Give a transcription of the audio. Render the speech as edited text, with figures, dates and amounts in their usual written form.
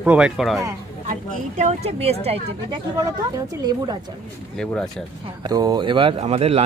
Provide করা হয়। হ্যাঁ, আর এইটা হচ্ছে বেস্ট আইটেম। এটা কি বলতো? এটা হচ্ছে লেবুর আচার। লেবুর আচার। হ্যাঁ। তো এবার আমাদের।